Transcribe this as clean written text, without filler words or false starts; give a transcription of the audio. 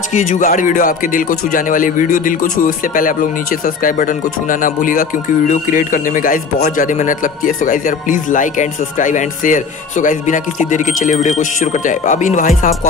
आज की जुगाड़ वीडियो आपके दिल को छू जाने वाली वीडियो दिल को छू उससे पहले आप लोग नीचे सब्सक्राइब बटन को छूना ना भूलिएगा, क्योंकि वीडियो क्रिएट करने में गाइस बहुत ज़्यादा मेहनत लगती है। सो गाइस यार please like and subscribe and share. So guys बिना किसी देरी के चलिए वीडियो को शुरू करते हैं। अब इन भाई साहब को।